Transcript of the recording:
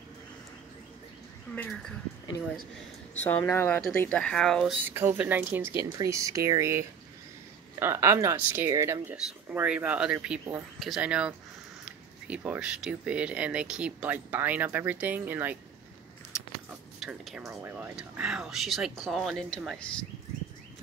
America. Anyways, so I'm not allowed to leave the house. COVID-19 is getting pretty scary. I'm not scared. I'm just worried about other people because I know people are stupid and they keep like buying up everything and like, I'll turn the camera away while I talk. Ow, she's like clawing into my.